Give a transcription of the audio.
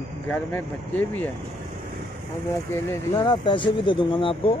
घर में बच्चे भी हैं, हम अकेले नहीं। ना ना, पैसे भी दे दूंगा मैं आपको।